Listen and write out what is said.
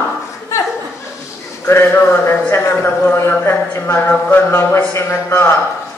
그래도 냄새 난다고 옆에 앉지 말란 건 너무 심했다.